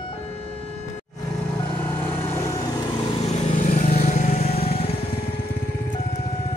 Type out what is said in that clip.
(no speech)